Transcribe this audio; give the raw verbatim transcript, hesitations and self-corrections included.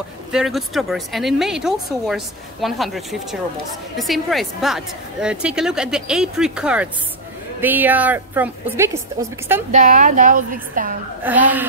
Very good strawberries. And in May it also was one hundred fifty rubles, the same price. But uh, take a look at the apricots. They are from Uzbekistan. Uzbekistan? Да, да, Узбекистан.